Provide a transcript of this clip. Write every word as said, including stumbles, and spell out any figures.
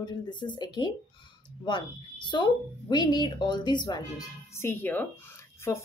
This is again one. So we need all these values. See here, for